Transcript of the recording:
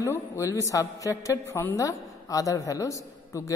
Will be subtracted from the other values to get.